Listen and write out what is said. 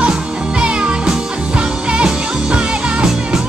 And then someday you might have been.